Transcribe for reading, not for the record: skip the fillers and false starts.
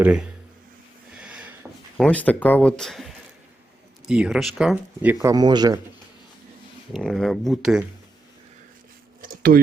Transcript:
Ось така от іграшка, яка може бути тою.